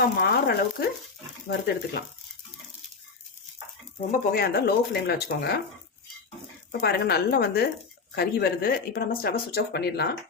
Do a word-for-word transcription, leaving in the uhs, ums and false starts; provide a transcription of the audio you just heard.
மாறுற அளவுக்கு வறுத்து எடுத்துக்கலாம். ரொம்ப புகையாக இருந்தால் லோ ஃப்ளேமில் வச்சுக்கோங்க. இப்போ பாருங்கள், நல்லா வந்து கருகி வருது. இப்போ நம்ம ஸ்டவ்வை சுவிச் ஆஃப் பண்ணிடலாம்.